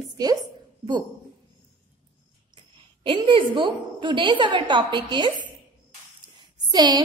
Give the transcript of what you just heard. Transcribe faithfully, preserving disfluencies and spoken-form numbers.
Skills book. In this book, today's our topic is same.